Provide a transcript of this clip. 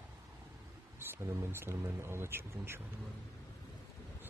Slenderman, Slenderman, all the children try to run.